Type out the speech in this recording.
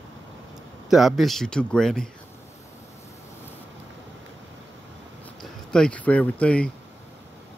I miss you too, Granny. Thank you for everything.